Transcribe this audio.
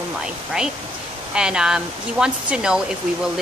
Life, right? And he wants to know if we will